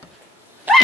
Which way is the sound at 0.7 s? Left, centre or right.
Right.